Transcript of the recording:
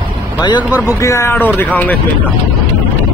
भाइयों के ऊपर बुग्गी का यार्ड और दिखाऊंगा इस मिल का।